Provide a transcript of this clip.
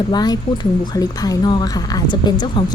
ว่าให้พูดถึงบุคลิกภายนอกอะค่ะ อาจจะเป็นเจ้าของ